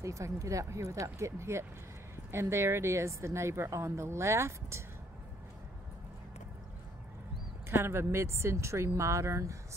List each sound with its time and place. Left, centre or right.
0.0 s a woman's voice: right
7.7 s a woman's voice: right